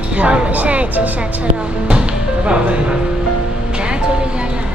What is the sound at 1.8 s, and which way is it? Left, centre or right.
Speech, right.